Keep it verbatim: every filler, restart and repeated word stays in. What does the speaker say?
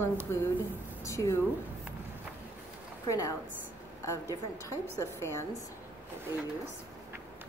Include two printouts of different types of fans that they use.